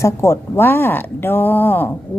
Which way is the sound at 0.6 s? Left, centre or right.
Left.